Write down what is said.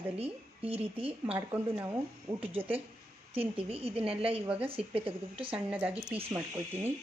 ಈ ರೀತಿ ಮಾಡಿಕೊಂಡು ನಾವು ಊಟದ ಜೊತೆ ತಿಂತೀವಿ. ಇದನ್ನೆಲ್ಲ ಇವಾಗ ಸಿಪ್ಪೆ ತೆಗೆದುಬಿಟ್ಟು ಸಣ್ಣದಾಗಿ ಪೀಸ್ ಮಾಡ್ಕೊಳ್ತೀನಿ.